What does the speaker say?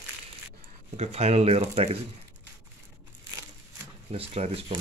Okay, final layer of packaging. Let's try this from.